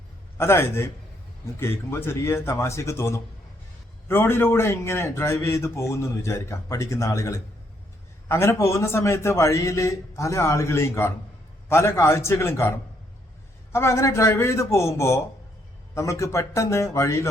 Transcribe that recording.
അതായത് കേൾക്കുമ്പോൾ ചെറിയ തമാശയൊക്കെ തോന്നും. റോഡിലൂടെ ഇങ്ങനെ ഡ്രൈവ് ചെയ്ത് പോകുന്നു എന്ന് വിചാരിക്കാം പഠിക്കുന്ന ആളുകൾ. അങ്ങനെ പോകുന്ന സമയത്ത് വഴിയിൽ പല ആളുകളെയും കാണും, പല കാഴ്ചകളും കാണും. അപ്പൊ അങ്ങനെ ഡ്രൈവ് ചെയ്ത് പോകുമ്പോൾ നമ്മൾക്ക് പെട്ടെന്ന് വഴിയിൽ